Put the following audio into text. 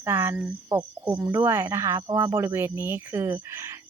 การปกคลุมด้วยนะคะ เพราะว่าบริเวณนี้คือ